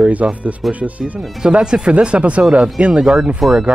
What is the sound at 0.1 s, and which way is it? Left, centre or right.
Speech, right.